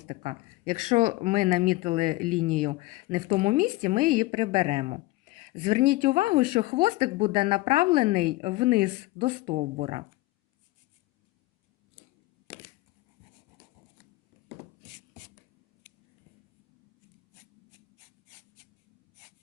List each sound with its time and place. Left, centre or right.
0.1 s speech: centre